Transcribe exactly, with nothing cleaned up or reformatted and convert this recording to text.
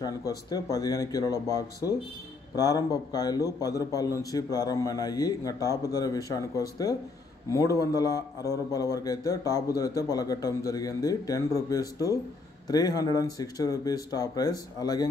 విషయానికి వస్తే పదిహేను కిలోల బాక్సు ప్రారంభ కాయలు పది రూపాయల నుంచి ప్రారంభమైనాయి. ఇంకా టాప్ ధర విషయానికి వస్తే మూడు వందల అరవై రూపాయల వరకు అయితే టాప్ ధర అయితే పలకటం జరిగింది. Ten rupees to three hundred and sixty rupees top price. అలాగే.